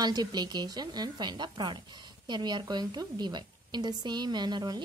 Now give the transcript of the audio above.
Multiplication and find the product. Here we are going to divide. In the same manner only.